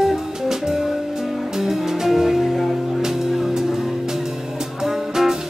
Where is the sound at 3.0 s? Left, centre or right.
Centre.